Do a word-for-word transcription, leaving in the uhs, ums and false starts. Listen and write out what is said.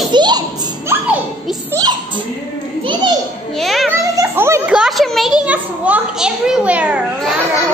See it! We see it! Did he? Yeah. Oh my gosh, you're making us walk everywhere around our